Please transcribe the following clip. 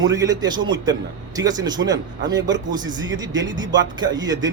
মরে গেলে তেসও মরতেন না, ঠিক আছে না? শুনেন, আমি একবার কইছি, জিগে দি ডেলি দি ভাত খা, ইয়ে।